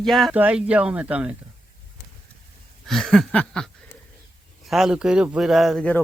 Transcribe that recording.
ગયા તો આવી ગયા અમે. તમે તો ચાલુ કર્યું, રાજગરો.